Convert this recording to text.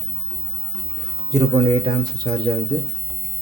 0.8 amps charge ஆகுது.